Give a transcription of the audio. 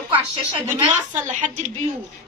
على الشاشة يا جماعة. بتوصل لحد البيوت.